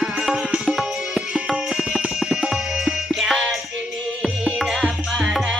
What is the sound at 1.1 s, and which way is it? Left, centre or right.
Music, right.